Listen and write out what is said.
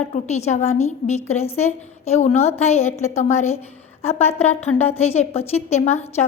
તૂટી જવાની બીક રહેશે. એવું ન થાય એટલે તમારે આ પાતરા ઠંડા થઈ જાય પછી જ તેમાં ચા.